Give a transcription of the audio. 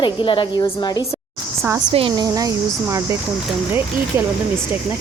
ರೆಗ್ಯುಲರಾಗಿ ಯೂಸ್ ಮಾಡಿ. ಸಾಸಿವೆ ಎಣ್ಣೆನ ಯೂಸ್ ಮಾಡಬೇಕು ಅಂತಂದರೆ ಈ ಕೆಲವೊಂದು ಮಿಸ್ಟೇಕ್ನ.